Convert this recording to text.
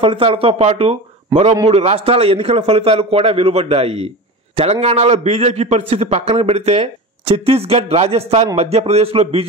ఫలితాలతో పాటు మరో 3 రాష్ట్రాల ఎన్నికల ఫలితాలు కూడా వెలువడ్డాయి. తెలంగాణలో బీజేపీ పరిస్థితి పక్కన పెడితే ఛత్తీస్గఢ్, రాజస్థాన్, మధ్యప్రదేశ్లో బీజేపీ.